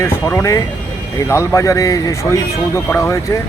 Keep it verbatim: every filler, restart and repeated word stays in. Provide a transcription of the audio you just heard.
স্মরণে এই লালবাজারে যে শহীদ সৌধ করা হয়েছে।